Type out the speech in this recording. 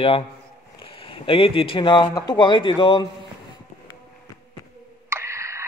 A. Eng i tih thin a, naktuk ah nge i tih dawn?